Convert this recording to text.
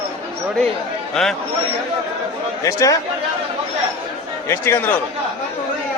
ಜೋಡಿ. ಹಾಂ, ಎಷ್ಟು ಎಷ್ಟಿಗಂದ್ರ ಅವರು?